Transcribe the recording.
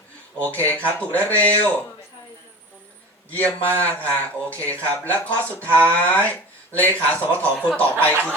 โอเคครับ ถูกได้เร็ว เยี่ยมมากฮะโอเคครับ และข้อสุดท้าย เลขาสวทคนต่อไปคือ